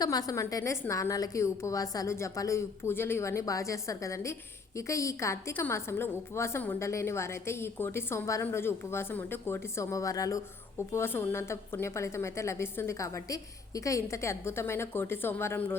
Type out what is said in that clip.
మాసం అంటేనే స్నానాలకి, ఉపవాసాలు, జపాలు, పూజలు ఇవన్నీ బాగా చేస్తారు కదండి. ఇక ఈ కార్తీక మాసంలో ఉపవాసం ఉండలేని వారైతే ఈ కోటి సోమవారం రోజు ఉపవాసం ఉంటే కోటి సోమవారాలు ఉపవాసం ఉన్నంత పుణ్య ఫలితం అయితే లభిస్తుంది. కాబట్టి ఇక ఇంతటి అద్భుతమైన కోటి సోమవారం రోజు.